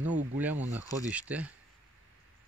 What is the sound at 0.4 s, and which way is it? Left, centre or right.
Speech, centre.